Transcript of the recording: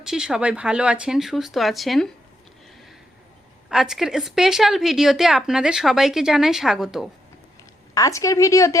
সবাই ভালো আছেন, সুস্থ আছেন। আজকের স্পেশাল ভিডিওতে আপনাদের সবাইকে জানাই স্বাগত। আজকের ভিডিওতে।